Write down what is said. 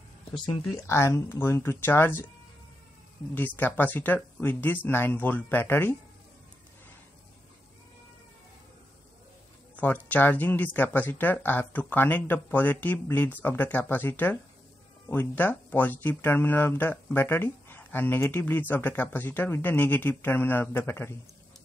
So simply I am going to charge this capacitor with this 9 volt battery. For charging this capacitor, I have to connect the positive leads of the capacitor with the positive terminal of the battery and negative leads of the capacitor with the negative terminal of the battery.